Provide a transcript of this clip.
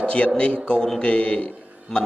ជាតិនេះកូនគេមិន